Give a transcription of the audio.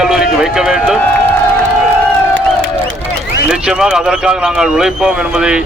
கல்லூரிக்கு வைக்க வேண்டும். நிச்சயமாக அதற்காக நாங்கள் உழைப்போம் என்பதை.